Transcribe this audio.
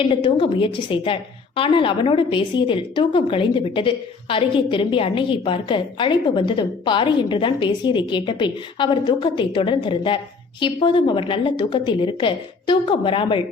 என்று தூங்க முயற்சி செய்தாள். ஆனால் அவனோடு பேசியதில் தூக்கம் கலைந்து விட்டது. அருகே திரும்பி அன்னையை பார்க்க அழைப்பு வந்ததும் பாரி என்றுதான் பேசியதை கேட்டபின் அவர் தூக்கத்தை தொடர்ந்திருந்தார். இப்போதும் அவர் நல்ல தூக்கத்தில் இருக்க தூக்கம் வராமல்.